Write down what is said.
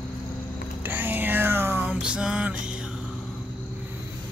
Damn, son.